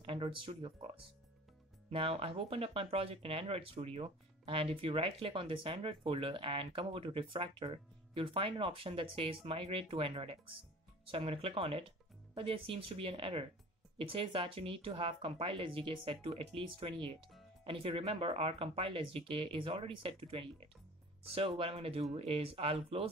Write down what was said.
Android Studio, of course. Now I've opened up my project in Android Studio, and if you right click on this Android folder and come over to Refractor, you'll find an option that says Migrate to AndroidX. So I'm going to click on it, but there seems to be an error. It says that you need to have compiled SDK set to at least 28. And if you remember, our compiled SDK is already set to 28. So what I'm going to do is I'll close